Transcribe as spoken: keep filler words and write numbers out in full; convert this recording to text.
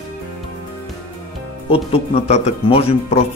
От тук нататък можем просто